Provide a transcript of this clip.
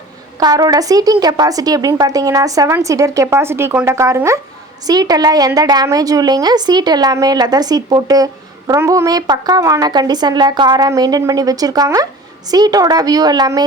காரோட seating capacity அப்படின்னு பார்த்தீங்கன்னா 7 சீட்டர் கெப்பாசிட்டி கொண்ட காருங்க. சீட்டெல்லாம் எந்த டேமேஜும் இல்லைங்க. சீட் எல்லாமே லெதர் சீட் போட்டு ரொம்பவுமே பக்காவான கண்டிஷனில் காரை மெயின்டைன் பண்ணி வச்சுருக்காங்க. சீட்டோட வியூ எல்லாமே.